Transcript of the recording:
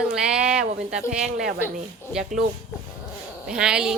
งแล้วบ่เป็นตาแพงแล้วบัดนี้ อยากลุก ไปหาไอลิง